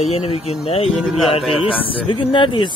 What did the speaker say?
Yeni bir günde, yeni bir yerdeyiz. Beyefendi. Bugün neredeyiz?